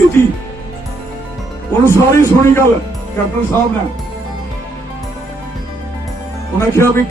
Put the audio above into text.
कीती। उ'नें सारी सुनी गल्ल कैप्टन साहब ने। उ'नें आखेआ भी।